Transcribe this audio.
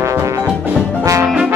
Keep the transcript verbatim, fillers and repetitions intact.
(no speech)